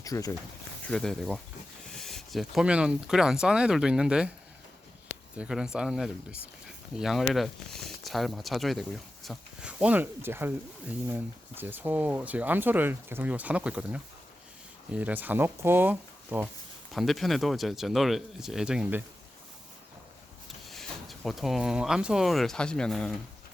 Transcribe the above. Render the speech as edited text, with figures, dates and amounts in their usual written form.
줄여줘야 됩니다. 줄여줘야 되고 이제 보면은 그래 안 싸는 애들도 있는데 이제 그런 싸는 애들도 있습니다. 이 양을 이래 잘 맞춰줘야 되고요. 그래서 오늘 이제 할 얘기는 이제 소 지금 암소를 계속 이거 사놓고 있거든요. 이래 사놓고 또 반대편에도 이제 넣을 이제 예정인데, 보통 암소를 사시면은.